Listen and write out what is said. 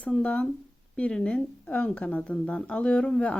Birinin ön kanadından alıyorum ve